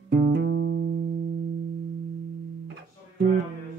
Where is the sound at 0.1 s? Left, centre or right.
Right.